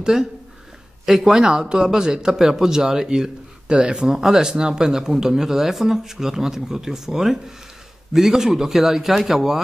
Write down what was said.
E qua in alto la basetta per appoggiare il telefono. Adesso andiamo a prendere appunto il mio telefono, scusate un attimo che lo tiro fuori. Vi dico subito che la ricarica.